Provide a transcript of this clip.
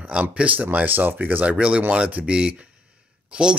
I'm pissed at myself because I really wanted to be close.